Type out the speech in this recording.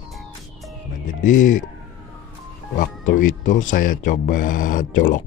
Nah, jadi waktu itu saya coba colok.